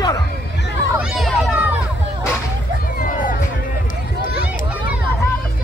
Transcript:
Shut up!